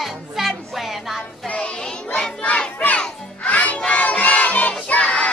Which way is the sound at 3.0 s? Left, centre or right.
Left.